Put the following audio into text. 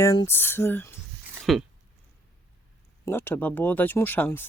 Więc no trzeba było dać mu szansę.